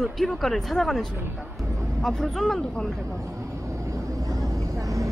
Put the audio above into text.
피부과를 찾아가는 중입니다. 앞으로 좀만 더 가면 될 것 같아요.